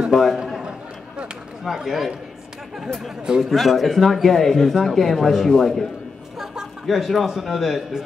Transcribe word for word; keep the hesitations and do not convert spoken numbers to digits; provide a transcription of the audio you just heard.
Butt. It's not gay. To lick your butt. It's not gay. It's not gay unless you like it. You guys should also know that there's